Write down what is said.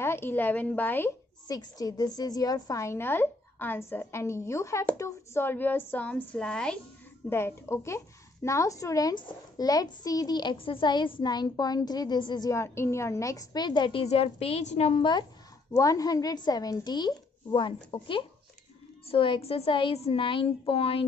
11 by 60. This is your final answer, and you have to solve your sums like that. Okay, now students, let's see the exercise 9.3. This is your in your next page, that is your page number 171. Okay, so exercise 9.